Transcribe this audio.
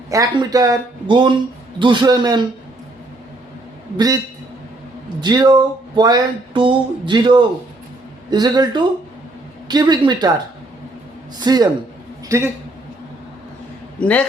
1 metre গুণ 200 mm, breadth 0.20 is equal to cubic meter, cm, ঠিক আছে। নেক্সট।